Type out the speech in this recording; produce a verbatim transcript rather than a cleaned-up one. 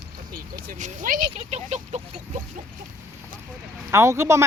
เอาคือบ่มา